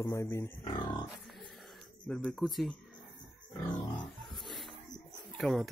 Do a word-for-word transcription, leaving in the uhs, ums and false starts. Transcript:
Mai bine. Berbecuții. Cam atât.